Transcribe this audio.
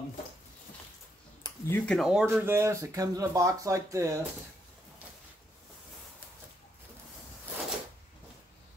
You can order this. It comes in a box like this.